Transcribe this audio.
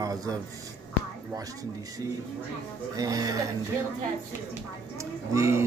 Of Washington, D.C. And the